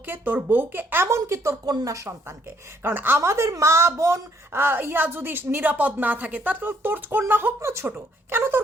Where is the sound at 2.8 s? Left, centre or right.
Right.